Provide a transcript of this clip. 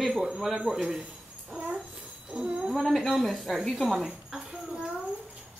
What I got there with it? What I make no mess? Alright, give it to mommy. No.